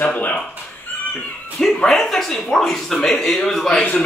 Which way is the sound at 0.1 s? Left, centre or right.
Left.